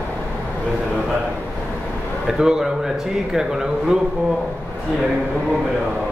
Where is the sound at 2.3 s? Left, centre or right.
Centre.